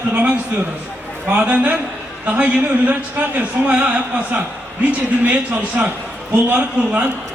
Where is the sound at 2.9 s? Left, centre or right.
Right.